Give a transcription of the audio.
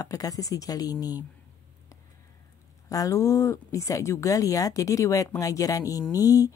aplikasi Sijali ini. Lalu bisa juga lihat, jadi riwayat pengajaran ini